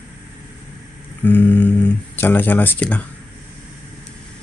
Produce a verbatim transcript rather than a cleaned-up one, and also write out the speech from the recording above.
Hmm, calar-calar sikit lah.